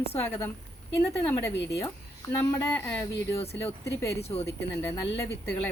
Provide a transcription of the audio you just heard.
സ്വാഗതം. ഇന്നത്തെ നമ്മുടെ വീഡിയോ, നമ്മുടെ വീഡിയോസിൽ ഒത്തിരി പേര് ചോദിക്കുന്നുണ്ട് നല്ല വിത്തുകൾ.